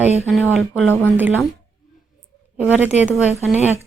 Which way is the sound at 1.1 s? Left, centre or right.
Centre.